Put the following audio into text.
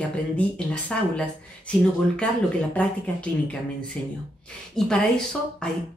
Aprendí en las aulas, sino volcar lo que la práctica clínica me enseñó. Y para eso hay